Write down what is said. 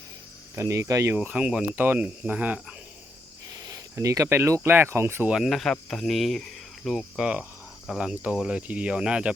ตอนนี้ก็อยู่ข้างบนต้นนะฮะ อันนี้ก็เป็นลูกแรกของสวนนะครับ ตอนนี้ลูกก็กำลังโตเลยทีเดียวน่าจะ